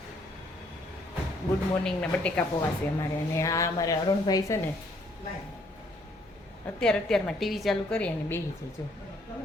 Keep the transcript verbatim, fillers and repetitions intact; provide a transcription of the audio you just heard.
Good મોર્નિંગના બટેકા પૌવા છે અમારે. અને આ અમારે અરુણભાઈ છે ને, અત્યારે અત્યારમાં ટીવી ચાલુ કરી અને બેસી છે જો.